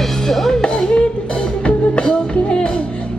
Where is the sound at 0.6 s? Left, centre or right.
Left.